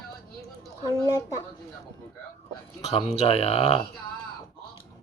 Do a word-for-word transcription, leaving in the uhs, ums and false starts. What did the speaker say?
감자다. 감자야.